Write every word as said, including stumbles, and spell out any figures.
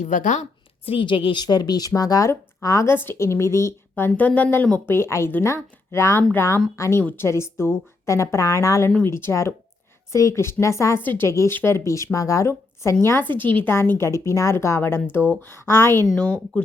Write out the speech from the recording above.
ఇవ్వగా శ్రీ జగేశ్వర్ భీష్మ గారు ఆగస్టు ఎనిమిది పంతొమ్మిది వందల ముప్పై ఐదున రామ్ రామ్ అని ఉచ్చరిస్తూ తన ప్రాణాలను విడిచారు. శ్రీ కృష్ణశాస్త్రి జగేశ్వర్ భీష్మ గారు సన్యాసి జీవితాన్ని గడిపినారు కావడంతో ఆయన్ను.